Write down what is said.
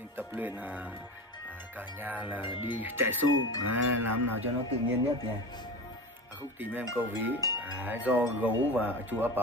Tập luyện cả nhà là đi chạy xô, làm nào cho nó tự nhiên nhất nhỉ. Khúc Tìm Em Câu Ví do Gấu và chú A Páo.